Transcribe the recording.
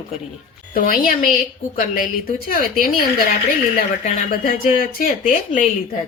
કરીએ. તો અહીંયા મેં એક કુકર લઈ લીધું છે. હવે તેની અંદર આપણે લીલા વટાણા બધા જે છે તે લઈ લીધા.